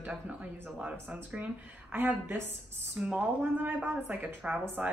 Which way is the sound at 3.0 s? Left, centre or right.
Centre.